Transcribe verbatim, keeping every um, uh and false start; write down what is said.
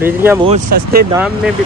बिजलियाँ बहुत सस्ते दाम में।